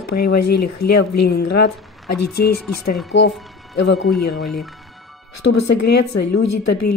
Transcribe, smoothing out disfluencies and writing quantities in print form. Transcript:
Привозили хлеб в Ленинград, а детей и стариков эвакуировали. Чтобы согреться, люди топили.